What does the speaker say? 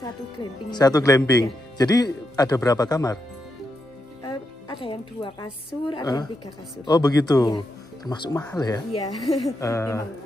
Satu glamping. Satu glamping. Jadi ada berapa kamar? Ada yang 2 kasur, ada yang 3 kasur. Oh begitu. Iya. Termasuk mahal ya? Iya.